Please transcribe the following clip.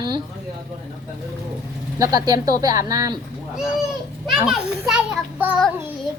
แล้วก็เตรียมตัวไปอาบน้ำ น่าจะใช่กับเบิงอีก